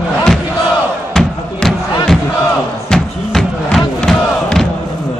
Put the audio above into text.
確認しています。黄色の。